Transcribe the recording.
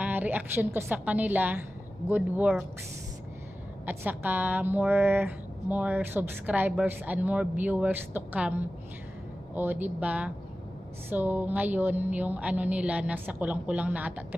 Reaction ko sa kanila, good works. At saka more subscribers and more viewers to come. O, di ba? So ngayon yung ano nila nasa kulang-kulang na ata.